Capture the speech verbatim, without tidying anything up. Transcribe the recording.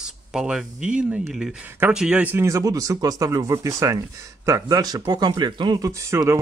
С половиной или... Короче, я, если не забуду, ссылку оставлю в описании. Так, дальше по комплекту. Ну, тут все довольно.